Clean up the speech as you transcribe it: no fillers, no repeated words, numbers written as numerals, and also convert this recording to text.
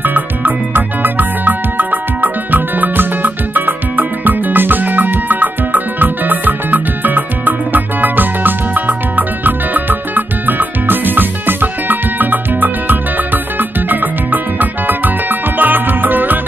Ọgbadụgo.